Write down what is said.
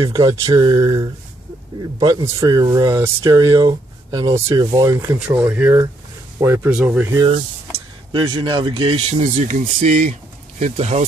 You've got your buttons for your stereo and also your volume control here. Wipers over here. There's your navigation, as you can see. Hit the house.